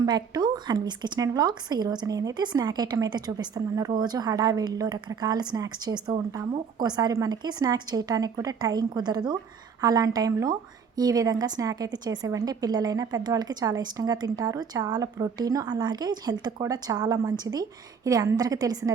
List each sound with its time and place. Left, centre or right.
0.0 s speech: centre